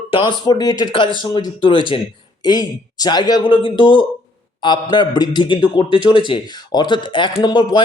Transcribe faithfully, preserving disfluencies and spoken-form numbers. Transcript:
Transport related কাজের সঙ্গে যুক্ত রয়েছেন, এই জায়গাগুলো কিন্তু আপনার বৃদ্ধি কিন্তু করতে চলেছে। অর্থাৎ এক নম্বর পয়েন্ট।